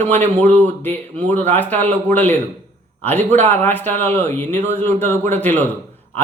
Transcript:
అనే మూడు రాష్ట్రాల్లో కూడా లేదు. అది కూడా ఆ రాష్ట్రాలలో ఎన్ని రోజులు ఉంటుందో కూడా తెలియదు.